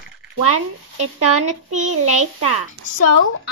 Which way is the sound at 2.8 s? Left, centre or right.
Right.